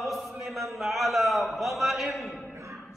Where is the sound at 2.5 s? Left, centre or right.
Right.